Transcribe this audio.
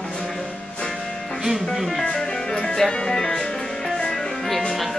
Mm-hmm. I'm definitely like getting my.